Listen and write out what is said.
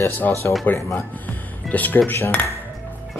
This also, I'll put it in my description.